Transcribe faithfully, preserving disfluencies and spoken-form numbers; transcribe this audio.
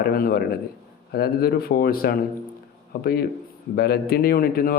എന്ന് പറയുന്നത്. അതായത് ഇതൊരു ഫോഴ്സാണ്. അപ്പോൾ ഈ ബലത്തിന്റെ യൂണിറ്റ് എന്ന്.